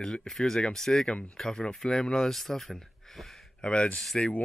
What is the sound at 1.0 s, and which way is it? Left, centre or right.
Speech, left.